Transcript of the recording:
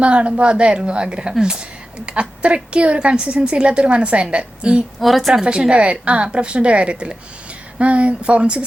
കാണുമ്പോൾ അതായിരുന്നു ആഗ്രഹം. അത്രയ്ക്ക് ഒരു കൺസിസ്റ്റൻസി ഇല്ലാത്തൊരു മനസ്സാണ് എന്റെ ഈ ഉറച്ചു പ്രൊഫഷന്റെ കാര്യത്തിൽ. ഫോറൻസിക്.